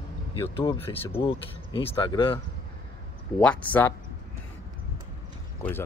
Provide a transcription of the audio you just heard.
YouTube, Facebook, Instagram, WhatsApp. Coisa